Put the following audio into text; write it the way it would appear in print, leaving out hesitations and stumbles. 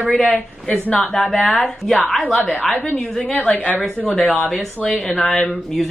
Every day, it's not that bad. Yeah, I love it. I've been using it like every single day, obviously, and I'm using